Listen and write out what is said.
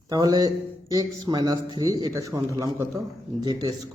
তাহলে x minus three এটা সমান ধরলাম কত? জেড।